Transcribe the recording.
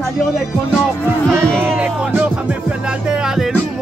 Salió de Konoha. Salí de Konoha, me fui a la aldea del humo.